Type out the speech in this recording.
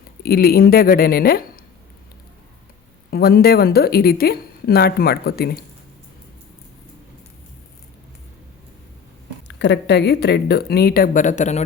ಇಲ್ಲಿ ಹಿಂದೆಗಡೆನೇ ಒಂದೇ ಒಂದು ಈ ರೀತಿ ನಾಟ್ ಮಾಡ್ಕೋತೀನಿ. ಕರೆಕ್ಟಾಗಿ ಥ್ರೆಡ್ ನೀಟಾಗಿ ಬರೋ ಥರ ನೋಡಿ.